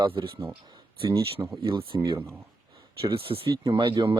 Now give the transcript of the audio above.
Заздрісного, цинічного і лицемірного. Через всесвітню медіа.